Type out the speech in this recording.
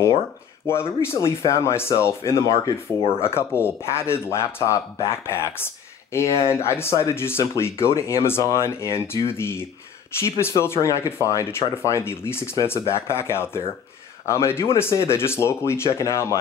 More? Well, I recently found myself in the market for a couple padded laptop backpacks, and I decided to just simply go to Amazon and do the cheapest filtering I could find to try to find the least expensive backpack out there. And I do want to say that just locally checking out my